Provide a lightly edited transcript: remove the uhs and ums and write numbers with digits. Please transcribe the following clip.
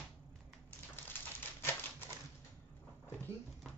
Vicky.